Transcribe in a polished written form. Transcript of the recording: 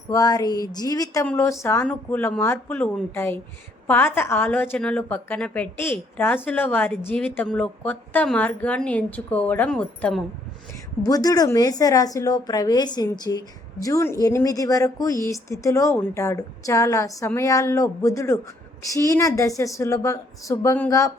వారి జీవితంలో సానుకూల మార్పులు ఉంటాయి. పాత ఆలోచనలు పక్కన పెట్టి రాసుల వారి జీవితంలో కొత్త మార్గాన్ని ఎంచుకోవడం ఉత్తమం. బుధుడు మేషరాశిలో ప్రవేశించి జూన్ 8 వరకు ఈ స్థితిలో ఉంటాడు. చాలా సమయాల్లో బుధుడు క్షీణ దశ శుభంగా.